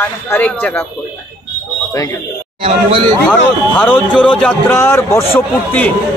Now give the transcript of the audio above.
हर एक जगह खोलना है। Thank you. Bharat Jodo যাত্রার বর্ষপূর্তি।